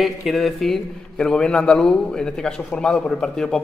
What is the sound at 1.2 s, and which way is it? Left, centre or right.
A man's voice, centre.